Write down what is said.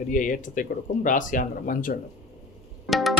பெரிய ஏற்றத்தை கொடுக்கும். ராசியான மஞ்சள்.